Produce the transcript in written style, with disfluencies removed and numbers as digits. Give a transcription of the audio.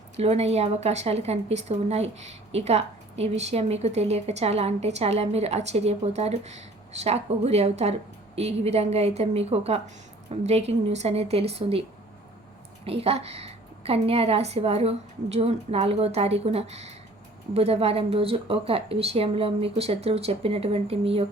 లోనయ్యే అవకాశాలు కనిపిస్తూ ఉన్నాయి. ఇక ఈ విషయం మీకు తెలియక చాలా అంటే చాలా మీరు ఆశ్చర్యపోతారు, షాక్ గురి అవుతారు. ఈ విధంగా అయితే మీకు ఒక బ్రేకింగ్ న్యూస్ అనేది తెలుస్తుంది. ఇక కన్యా రాశి వారు జూన్ 4వ తారీఖున బుధవారం రోజు ఒక విషయంలో మీకు శత్రువు చెప్పినటువంటి మీ యొక్క